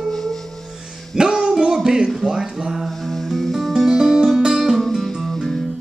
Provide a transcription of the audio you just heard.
No more big white line.